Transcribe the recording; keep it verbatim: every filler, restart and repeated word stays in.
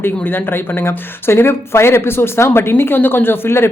முடியுதான்னு try பண்ணுங்க. So எனவே fire episodes தான். பட் இன்னைக்கு வந்து கொஞ்சம் ஃபில்லர்.